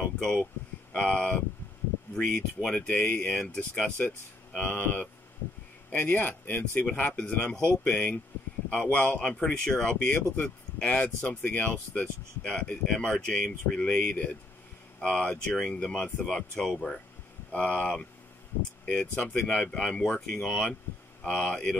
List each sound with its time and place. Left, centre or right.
0.2 s speech: centre